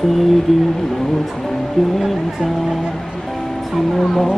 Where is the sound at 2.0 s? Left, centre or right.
Centre.